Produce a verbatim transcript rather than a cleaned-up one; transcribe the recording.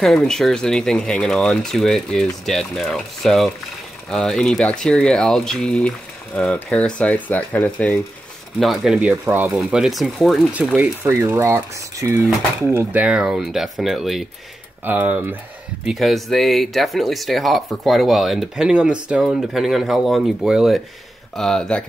Kind of ensures that anything hanging on to it is dead now. So uh, any bacteria, algae, uh, parasites, that kind of thing, not gonna be a problem. But it's important to wait for your rocks to cool down, definitely, um, because they definitely stay hot for quite a while. And depending on the stone, depending on how long you boil it, uh, that can